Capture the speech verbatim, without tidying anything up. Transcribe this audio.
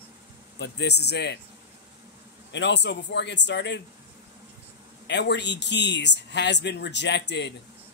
But this is it. And also, before I get started, Edward E. Keyes has been rejected.